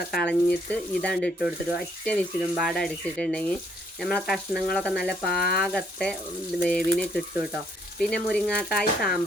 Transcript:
കളഞ്ഞിട്ട് ഇതാണ്ട് ഇട്ട് കൊടുത്തിട്ട് ഒറ്റ വിസിലും പാടെ അടിച്ചിട്ടുണ്ടെങ്കിൽ നമ്മളെ കഷ്ണങ്ങളൊക്കെ നല്ല പാകത്തെ വേവിന് കിട്ടും കേട്ടോ. പിന്നെ മുരിങ്ങാക്കായ് സാമ്പാർ.